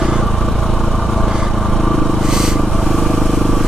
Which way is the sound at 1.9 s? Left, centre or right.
Centre.